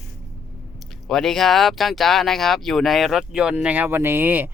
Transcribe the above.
สวัสดีครับช่างจ้านะครับ อยู่ในรถยนต์นะครับวันนี้